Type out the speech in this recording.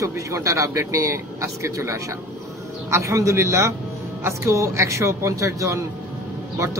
24 ঘন্টার আপডেট নিয়ে আজকে চলে আসা। আলহামদুলিল্লাহ, আজকেও 150 জন বর্তমান।